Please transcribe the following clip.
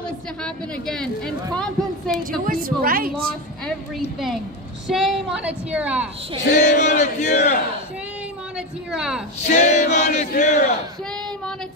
This to happen again and compensate the people who lost everything. Shame on Atira. Shame on Atira. Shame on Atira. Shame on Atira. Shame on Atira.